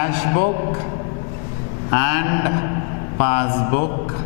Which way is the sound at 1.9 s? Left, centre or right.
Centre.